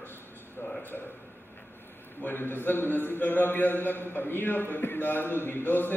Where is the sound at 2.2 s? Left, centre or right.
Left.